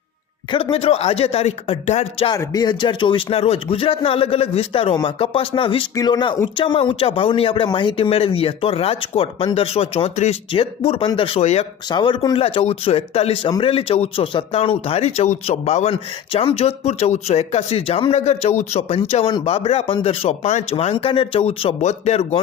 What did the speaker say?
ખેડૂત મિત્રો, આજે તારીખ 18/4/2024ના રોજ ગુજરાતના અલગ અલગ વિસ્તારોમાં કપાસના 20 કિલોના ઊંચામાં ઊંચા ભાવની આપણે માહિતી મેળવીએ તો રાજકોટ 1534, જેતપુર 1501, સાવરકુંડલા 1441, અમરેલી 1497, ધારી 1452, જામજોધપુર 1481, જામનગર 1455, બાબરા 1505, વાંકાનેર 1472.